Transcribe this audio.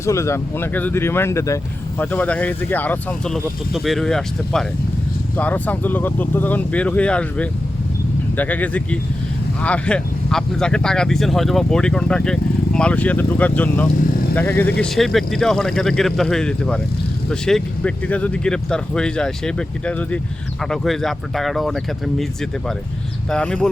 চলে যান, ওনাকে যদি রিমান্ডে দেয়, হয়তোবা দেখা গেছে কি আরও চাঞ্চল্যকর তথ্য বের হয়ে আসতে পারে। তো আরও চাঞ্চল্যকর তথ্য যখন বের হয়ে আসবে, দেখা গেছে কি আপনি যাকে টাকা দিয়েছেন হয়তো বা বডি কন্ট্রাক্টে মালয়েশিয়াতে ঢোকার জন্য, দেখা গেছে কি সেই ব্যক্তিটাও অনেক ক্ষেত্রে গ্রেপ্তার হয়ে যেতে পারে। তো সেই ব্যক্তিটা যদি গ্রেপ্তার হয়ে যায়, সেই ব্যক্তিটা যদি আটক হয়ে যায়, আপনার টাকাটাও অনেক ক্ষেত্রে মিস যেতে পারে। তাই আমি বলব।